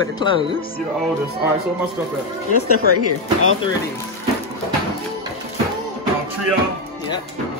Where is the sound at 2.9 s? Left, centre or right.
Left.